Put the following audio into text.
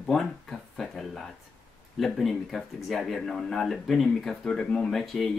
ልቧን ከፈተላት። ልብን የሚከፍት እግዚአብሔር ነውና ልብን የሚከፍተው ደግሞ መቼ፣